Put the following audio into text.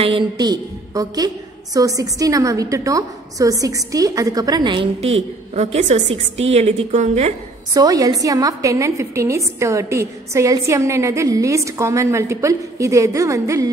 90. Okay, so 60 நம்ம விட்டுட்டோம். So 60 அதுக்கப்புறம் 90. ஓகே, ஸோ 60 எழுதிக்கோங்க. So LCM of 10 and 15 is 30. So LCM என்னது? Least common multiple. இது எது வந்து?